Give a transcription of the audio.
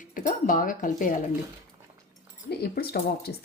బాగా కలిపేయాలండి. ఇప్పుడు stove off చేస్తాం.